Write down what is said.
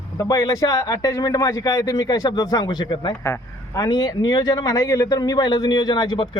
आता बैलाशी अटॅचमेंट माझी काय ते मी काही शब्दात सांगू शकत नाही. आणि नियोजन म्हणाय गेलं तर मी बैलाचं नियोजन अजिबात करत